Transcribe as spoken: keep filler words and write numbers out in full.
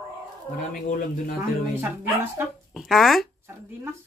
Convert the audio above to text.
Maraming ulam dun, Ate May Rowena. sardinas ka? Ha? Sardinas.